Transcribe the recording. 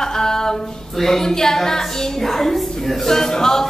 Pontianak in Yes. Firm of.